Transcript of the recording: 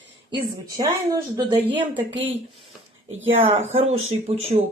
І, звичайно ж, додаємо такий я хороший пучок.